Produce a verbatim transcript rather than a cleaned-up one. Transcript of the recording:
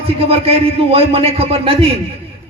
ખબર કઈ રીતનું હોય મને ખબર નથી.